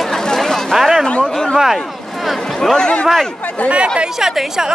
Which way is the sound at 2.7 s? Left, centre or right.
Left.